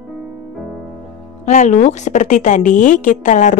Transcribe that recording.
Lalu seperti tadi kita larut.